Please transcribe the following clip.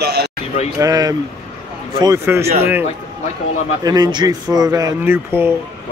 41st minute, an injury for Newport.